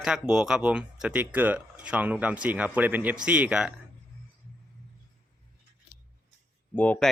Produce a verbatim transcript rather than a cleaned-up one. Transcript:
ทักโบกครับผมสติกเกอร์ช่องนุกดำซิ่งครับผู้ใดเป็น FC กะ โบกได้.